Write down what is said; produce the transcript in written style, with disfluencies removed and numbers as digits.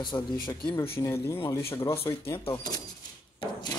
Essa lixa aqui, meu chinelinho, uma lixa grossa 80, ó. Uma